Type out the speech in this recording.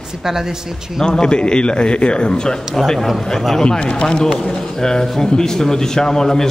Si parla del Seicento. No, cioè, vabbè, i romani quando conquistano, diciamo, la